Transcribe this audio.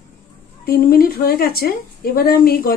3 minute হয়ে গেছে। এবারে আমি